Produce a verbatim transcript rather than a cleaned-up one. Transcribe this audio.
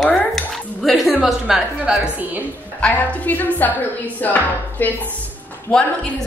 Literally the most dramatic thing I've ever seen. I have to feed them separately, so Fitz, one will eat his